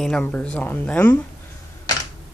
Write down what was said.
Numbers on them.